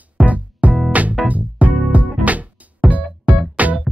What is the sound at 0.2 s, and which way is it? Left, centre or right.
Music, right.